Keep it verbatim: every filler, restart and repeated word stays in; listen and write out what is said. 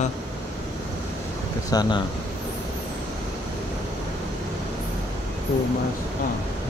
Ke sana. Humas A.